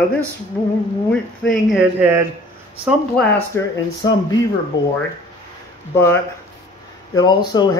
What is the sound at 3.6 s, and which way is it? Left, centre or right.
Speech, centre.